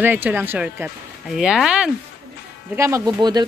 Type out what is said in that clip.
Diretso lang shortcut. Ayan. Teka, magbubudol.